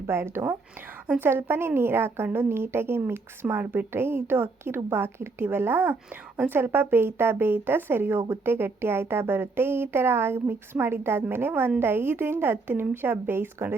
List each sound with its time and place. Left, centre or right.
0.1 s a woman's voice: right
5.9 s a woman's voice: centre
6.5 s a woman's voice: right